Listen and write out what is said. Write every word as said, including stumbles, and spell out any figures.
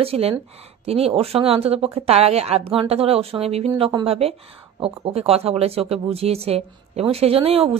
ছিলেন তিনি ওর সঙ্গে অন্ততপক্ষে তার আগে আধ ঘন্টা ধরে ওর সঙ্গে বিভিন্ন রকমভাবে ওকে কথা বলেছে, ওকে বুঝিয়েছে এবং সেজন্যই ও।